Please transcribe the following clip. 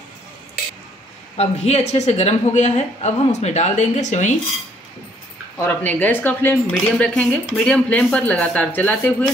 अब घी अच्छे से गर्म हो गया है। अब हम उसमें डाल देंगे सेवई और अपने गैस का फ्लेम मीडियम रखेंगे। मीडियम फ्लेम पर लगातार चलाते हुए।